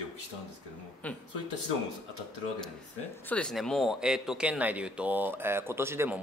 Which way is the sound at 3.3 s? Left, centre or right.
Centre.